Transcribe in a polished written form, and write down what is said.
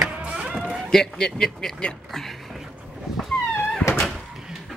Get, get, get, get, get.